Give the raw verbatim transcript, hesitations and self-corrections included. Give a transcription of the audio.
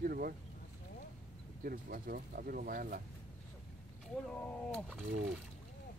Kecil, bos. Kecil, Mas Bro, tapi lumayan lah. Waduh. Uh.